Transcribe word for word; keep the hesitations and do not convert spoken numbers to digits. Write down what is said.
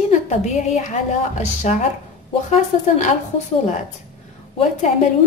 الطبيعي على الشعر وخاصة الخصلات، وتعملون.